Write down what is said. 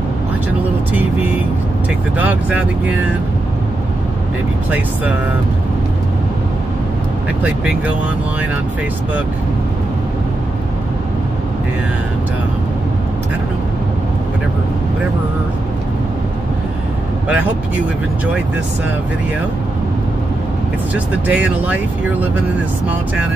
Watching a little TV, take the dogs out again, maybe play some, I play bingo online on Facebook, and I don't know, whatever. But I hope you have enjoyed this video. It's just a day in a life here living in this small town.